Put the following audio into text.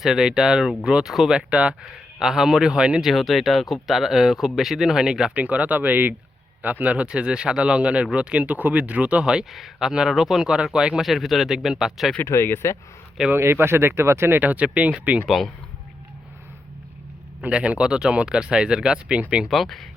এটার গ্রোথ খুব একটা আহামরি হয়নি, যেহেতু এটা খুব বেশি দিন হয়নি গ্রাফটিং করা। তবে এই আপনার হচ্ছে যে সাদা লঙ্গানের গ্রোথ কিন্তু খুবই দ্রুত হয়। আপনারা রোপণ করার কয়েক মাসের ভিতরে দেখবেন 5-6 ফিট হয়ে গেছে। এবং এই পাশে দেখতে পাচ্ছেন এটা হচ্ছে pink ping pong. দেখেন কত চমৎকার সাইজের গাছ pink ping pong.